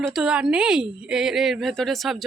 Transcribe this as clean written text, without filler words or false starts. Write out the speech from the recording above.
তো আর নেই, এর ভেতরে সব।